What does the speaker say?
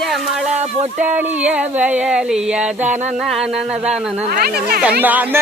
மழை பொட்டணிய வயலிய தன.